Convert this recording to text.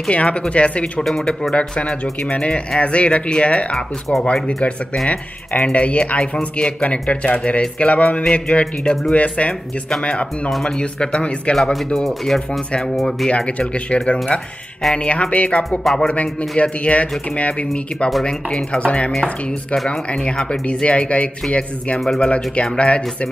देखिए यहाँ पे कुछ ऐसे भी छोटे मोटे प्रोडक्ट्स हैं ना जो कि मैंने एज he रख लिया है, आप इसको अवॉइड भी कर सकते हैं। एंड ये आईफोन्स की एक कनेक्टर चार्जर है। इसके अलावा भी एक जो है TWS है जिसका मैं अपनी नॉर्मल यूज़ करता हूँ। इसके अलावा भी दो ईयरफोन्स हैं, वो भी आगे चल के शेयर करूँगा। एंड यहाँ पे एक आपको पावर बैंक मिल जाती है जो कि मैं अभी मी की power bank 10,000 mAh की यूज़ कर रहा हूँ। एंड यहाँ पे DJI का एक 3 एक्सिस गैम्बल वाला जो कैमरा है जिससे